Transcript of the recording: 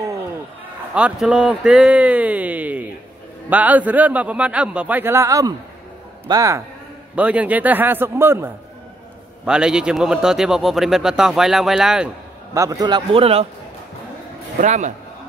អត់ឆ្លងទេបាទឪសរឿនបាទប្រហែលអឹមបាទវាយកលាអឹមបាទបើយើងនិយាយទៅ50ម៉ឺនបាទបាទឥឡូវយើងជាមួយបន្តទៀតបងប្អូនប្រិមិត្តបាទតោះវាយឡើងវាយឡើងបាទបន្ទូឡើង4ណោះ5។